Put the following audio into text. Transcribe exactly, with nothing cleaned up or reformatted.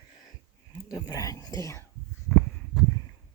Добренький.